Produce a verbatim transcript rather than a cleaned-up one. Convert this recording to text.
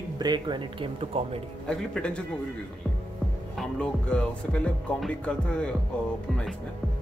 Break when it came to comedy. Actually pretentious movie reviews only. हम लोग uh, उससे पहले कॉमेडी करते थे ओपन माइक्स में।